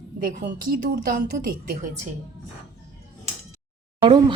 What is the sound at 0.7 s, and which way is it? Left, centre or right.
Speech, right.